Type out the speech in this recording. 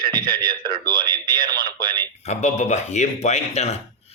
Decide చేస్తారు do అని, the అని మన పోయి. అబ్బబ్బబ్బా, ఏం పాయింట్ నాన్న.